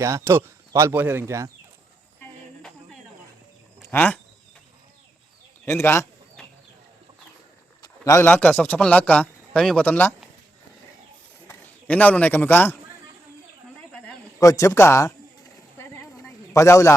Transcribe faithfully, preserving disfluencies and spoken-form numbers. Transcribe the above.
థు, పాలు పోసేది ఇంకా. ఆ? ఎందుకా? లాగు లాక్క, చెప్పండి లాక్క, టైం అయిపోతుందా? ఎన్ని ఆవులు ఉన్నాయి మీకు? చెప్పుకా. పది ఆవులా?